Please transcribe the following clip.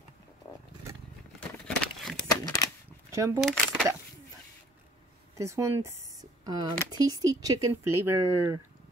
Let's see. Jumbo Stuffed. This one's tasty chicken flavor.